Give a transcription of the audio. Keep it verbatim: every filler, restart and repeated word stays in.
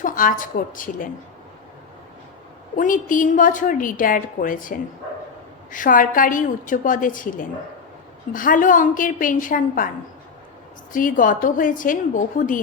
আঁচ করছিলেন। উনি তিন বছর রিটায়ার করেছেন, সরকারি উচ্চপদে ছিলেন, ভালো অঙ্কের পেনশন পান। স্ত্রী গত হয়েছেন বহুদিন।